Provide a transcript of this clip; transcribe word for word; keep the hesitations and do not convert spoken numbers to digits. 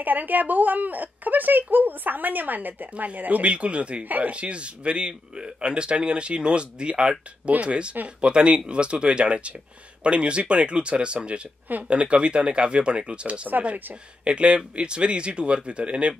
કારણ કે આ બહુ આમ ખબર છે, એક બહુ સામાન્ય માન્યતા માન્યતા છે. એવું બિલકુલ નથી. She is very understanding અને she knows the art both ways. પોતાની વસ્તુ તો એ જાણે જ છે, પણ એ મ્યુઝિક પણ એટલું જ સરસ સમજે છે અને કવિતા અને કાવ્ય પણ એટલું જ સરસ સમજે સ્વાભાવિક છે. એટલે it's very easy to work with her. એને.